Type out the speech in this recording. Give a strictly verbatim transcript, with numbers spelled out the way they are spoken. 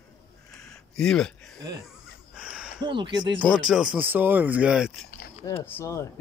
Ive, E, unuke da izgledam. Počeli smo sove uzgajati. E, sove.